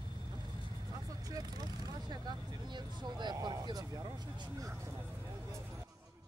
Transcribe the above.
Аз се чуя просто вашия гад не е дошъл да я паркира. Ти вярваш ли, че ние?